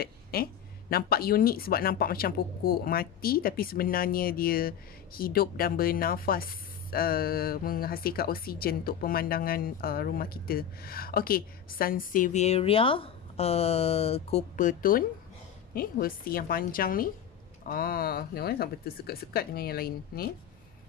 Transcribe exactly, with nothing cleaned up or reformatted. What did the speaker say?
Eh, nampak unik sebab nampak macam pokok mati, tapi sebenarnya dia hidup dan bernafas, uh, menghasilkan oksigen untuk pemandangan uh, rumah kita. Okey, Sansevieria uh, Coppertone. Eh, versi yang panjang ni. Ah, ni eh, sampai tersekat-sekat dengan yang lain ni.